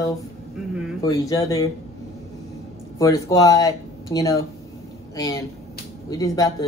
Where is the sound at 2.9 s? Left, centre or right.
Centre.